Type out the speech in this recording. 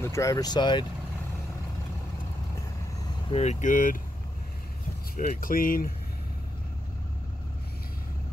The driver's side, very good. It's very clean.